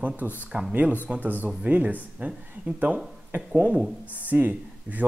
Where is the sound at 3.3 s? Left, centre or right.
Right.